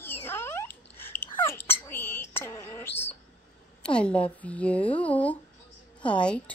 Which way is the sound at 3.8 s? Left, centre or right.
Centre.